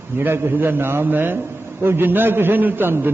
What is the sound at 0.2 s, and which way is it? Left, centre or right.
A man's voice, right.